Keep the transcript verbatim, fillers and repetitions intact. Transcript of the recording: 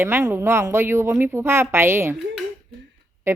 มั่งลูกน้องบ่อยู่บ่มีผู้พาไป ไป